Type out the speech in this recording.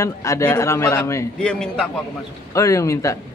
Ada rame-rame. Dia minta kok aku masuk. Oh, dia yang minta.